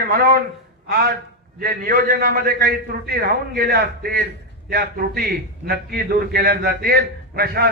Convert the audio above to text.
म्हणून आज जे नियोजनामध्ये काही त्रुटी राहून गेल्या असतील त्या त्रुटी नक्की दूर केल्या जातील. प्रशासन.